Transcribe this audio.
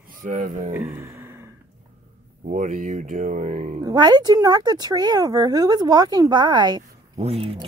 7. What are you doing? Why did you knock the tree over? Who was walking by? What are you